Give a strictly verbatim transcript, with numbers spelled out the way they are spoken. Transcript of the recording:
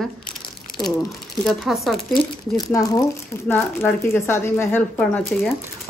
तो यथाशक्ति जितना हो उतना लड़की के शादी में हेल्प करना चाहिए।